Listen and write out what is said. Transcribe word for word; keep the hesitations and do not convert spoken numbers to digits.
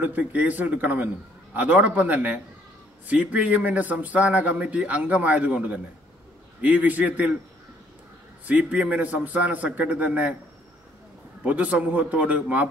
എടുത്ത് കേസെടുക്കണമെന്നും അതോടൊപ്പം തന്നെ C P I എമ്മിന്റെ സംസ്ഥാന കമ്മിറ്റി അംഗമായതുകൊണ്ട് തന്നെ ഈ വിഷയത്തിൽ സി പി എമ്മിന്റെ സംസ്ഥാന സെക്രട്ടറി തന്നെ പൊതുസമൂഹത്തോട് മാപ്പ്.